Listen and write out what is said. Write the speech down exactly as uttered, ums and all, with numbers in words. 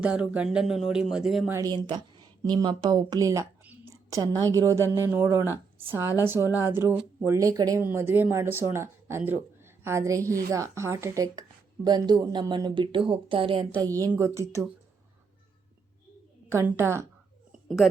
ಗಂಡನ್ನು ನೋಡಿ ಮದುವೆ ಮಾಡಿ ಅಂತ. ನಿಮ್ಮಪ್ಪ ಒಪ್ಪಲಿಲ್ಲ. ಚೆನ್ನಾಗಿರೋದನ್ನೇ ನೋಡೋಣ, ಸಾಲ ಸೋಲ ಆದರೂ ಒಳ್ಳೆ ಕಡೆ ಮದುವೆ ಮಾಡಿಸೋಣ ಅಂದರು. ಆದರೆ ಈಗ ಹಾರ್ಟ್ ಅಟ್ಯಾಕ್ ಬಂದು ನಮ್ಮನ್ನು ಬಿಟ್ಟು ಹೋಗ್ತಾರೆ ಅಂತ ಏನು ಗೊತ್ತಿತ್ತು? ಕಂಠ.